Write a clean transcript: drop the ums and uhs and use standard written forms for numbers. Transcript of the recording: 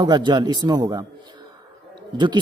होगा? जल इसमें होगा, जो कि।